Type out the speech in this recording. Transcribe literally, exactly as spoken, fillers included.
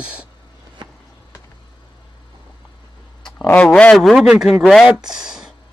All right, Ruben, congrats.